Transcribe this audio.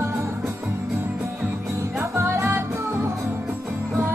Mi vida para tú.